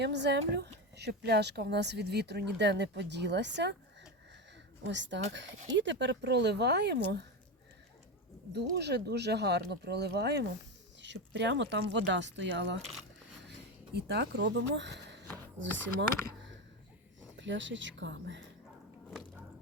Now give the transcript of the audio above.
Землю, щоб пляшка в нас від вітру ніде не поділася. Ось так. І тепер проливаємо, дуже-дуже гарно проливаємо, щоб прямо там вода стояла. І так робимо з усіма пляшечками.